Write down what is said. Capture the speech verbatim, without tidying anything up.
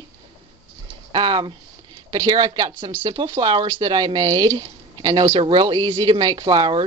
Um, but here I've got some simple flowers that I made, and those are real easy to make flowers.